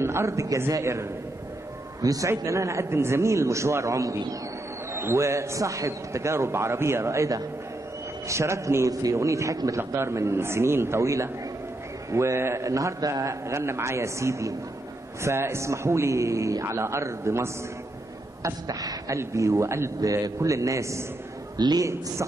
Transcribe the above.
أرض الجزائر بيسعدني أن أنا أقدم زميل مشوار عمري وصاحب تجارب عربية رائدة، شاركني في أغنية حكمة الأقدار من سنين طويلة، والنهاردة غنى معايا سيدي. فاسمحوا لي على أرض مصر أفتح قلبي وقلب كل الناس.